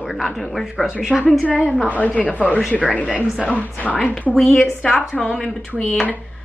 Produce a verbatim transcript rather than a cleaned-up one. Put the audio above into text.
We're not doing, we're just grocery shopping today. I'm not like doing a photo shoot or anything, so it's fine. We stopped home in between.